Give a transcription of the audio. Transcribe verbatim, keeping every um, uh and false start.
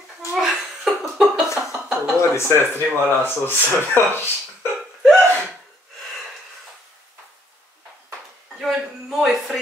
Pogodi sestri, ima nas osam još. Joj, moj.